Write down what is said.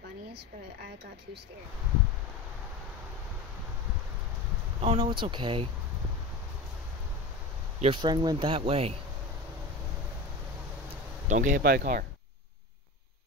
Bunnies, but I got too scared. Oh no, it's okay. Your friend went that way. Don't get hit by a car.